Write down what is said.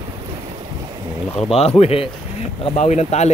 Nakabawi. Nakabawi ng tali.